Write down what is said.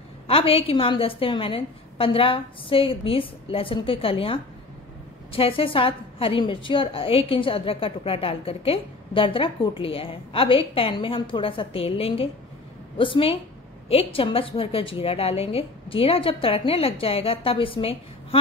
अब एक इमाम दस्ते में मैंने 15 से 20 लहसुन की कलियां, 6 से 7 हरी मिर्ची और 1 इंच अदरक का टुकड़ा डाल करके दरदरा कूट लिया है। अब एक पैन में हम थोड़ा सा तेल लेंगे, उसमें 1 चम्मच भरकर जीरा डालेंगे। जीरा जब तड़कने लग जाएगा तब इसमें